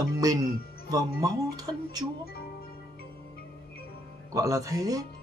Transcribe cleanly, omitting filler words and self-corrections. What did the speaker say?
Mình và máu Thánh Chúa. Quả là thế.